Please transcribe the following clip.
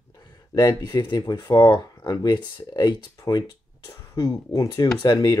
Length be 15.4 and width 8.212 centimeters.